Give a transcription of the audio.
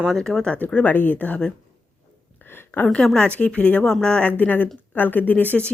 আমাদেরকে আবার তাড়াতাড়ি করে বাড়ি যেতে হবে, কারণ কি আমরা আজকেই ফিরে যাব। আমরা একদিন আগে কালকের দিন এসেছি।